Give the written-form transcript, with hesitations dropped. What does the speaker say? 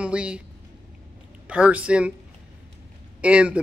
Only person in the